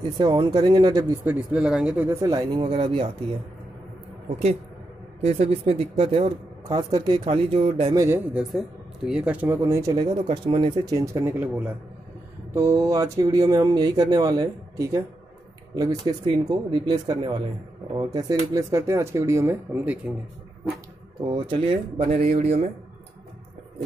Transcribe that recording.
इसे ऑन करेंगे ना, जब इस पर डिस्प्ले लगाएंगे तो इधर से लाइनिंग वगैरह भी आती है। ओके, तो ये सब इसमें दिक्कत है। और ख़ास करके खाली जो डैमेज है इधर से, तो ये कस्टमर को नहीं चलेगा, तो कस्टमर ने इसे चेंज करने के लिए बोला है। तो आज की वीडियो में हम यही करने वाले हैं, ठीक है। मतलब इसके स्क्रीन को रिप्लेस करने वाले हैं और कैसे रिप्लेस करते हैं आज के वीडियो में हम देखेंगे। तो चलिए बने रहिए वीडियो में।